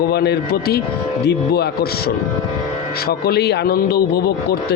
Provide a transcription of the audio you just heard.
ভগবানের প্রতি দিব্য আকর্ষণ। সকলেই আনন্দ উপভোগ করতে।